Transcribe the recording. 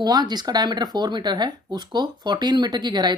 कुआं जिसका diameter 4 metre है उसको 14 मीटर की गहराई।